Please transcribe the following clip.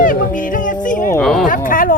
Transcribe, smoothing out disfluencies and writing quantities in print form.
บ่มีทั้ง FC จับขาล